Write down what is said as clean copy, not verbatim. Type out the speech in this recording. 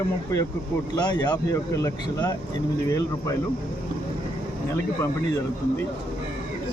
31,51,08,000 రూపాయలు నెలకి పంపిణీ జరుగుతుంది.